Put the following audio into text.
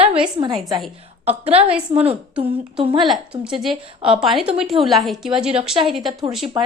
वेळेस म्हणायचं आहे. 11 वेळेस म्हणून तुम्हाला तुमचे जे पाणी तुम्ही ठेवलं आहे किंवा जी रक्षा आहे ती त्यात थोडीशी पाणी.